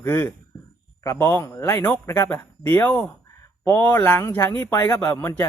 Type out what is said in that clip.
คือกระบองไล่นกนะครับ เดี๋ยว พอหลังจากนี้ไปครับมันจะ